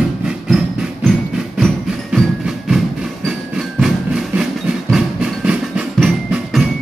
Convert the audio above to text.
(no speech)